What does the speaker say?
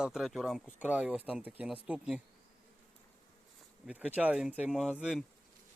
Третю рамку з краю, ось там такі наступні. Відкачаю їм цей магазин.